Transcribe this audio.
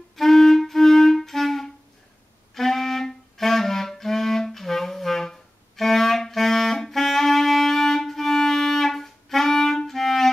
(no speech)